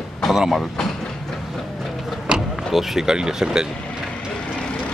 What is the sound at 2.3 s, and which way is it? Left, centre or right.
Power windows, right.